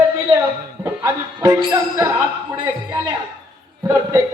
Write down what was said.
दिले आणि पैशांचा हात पुढे केल्या तर ते.